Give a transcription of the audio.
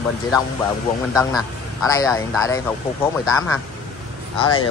Bình Trị Đông, quận Bình Tân nè. Ở đây là hiện tại đây thuộc khu phố 18 ha. Ở đây.